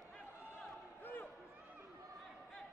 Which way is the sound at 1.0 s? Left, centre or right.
Left.